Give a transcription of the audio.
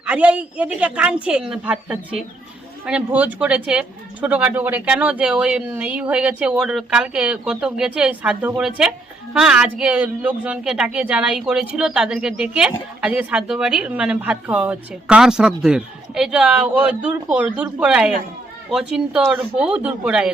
আর এই এদিকে কাঁদছে। ভাত খাচ্ছি, মানে ভোজ করেছে ছোটখাটো করে, কেন যে ওই ই হয়ে গেছে ওর, কালকে কত গেছে শ্রাদ্ধ করেছে। হ্যাঁ, আজকে লোকজনকে ডাকে, যারা ই করেছিল তাদেরকে ডেকে আজকে শ্রাদ্ধ বাড়ি মানে ভাত খাওয়া হচ্ছে। কার শ্রাদ্ধের? এটা ও দুর্পরায়ের, অচিন্তর বউ দুর্পরায়ের।